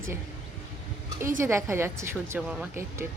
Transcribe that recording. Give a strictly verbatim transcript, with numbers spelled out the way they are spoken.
যে এই যে দেখা যাচ্ছে সূর্য মামাকে একটু।